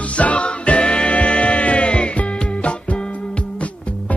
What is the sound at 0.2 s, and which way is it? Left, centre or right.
Music, left.